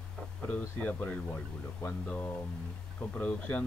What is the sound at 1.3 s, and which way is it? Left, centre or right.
Speech, left.